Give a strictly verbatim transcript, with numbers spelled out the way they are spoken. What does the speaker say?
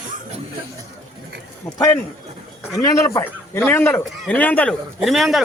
ముప్పై ఎనిమిది, ఎనిమిది వందల రూపాయలు, ఎనిమిది వందలు, ఎనిమిది వందలు, ఎనిమిది వందలు.